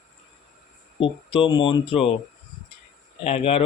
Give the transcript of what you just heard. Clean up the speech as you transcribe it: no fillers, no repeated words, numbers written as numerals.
উক্ত মন্ত্র 11।